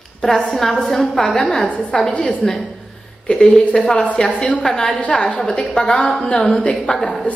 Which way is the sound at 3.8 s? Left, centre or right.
Left.